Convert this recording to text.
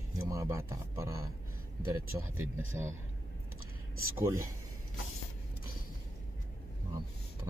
Yung mga bata para diretso hatid na sa school. Tara.